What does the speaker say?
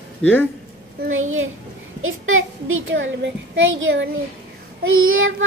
ये? नहीं, ये इस पे बीच वाले में नहीं, ये नहीं, ये।